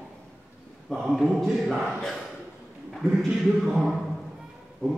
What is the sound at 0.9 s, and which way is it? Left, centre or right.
A man's voice, centre.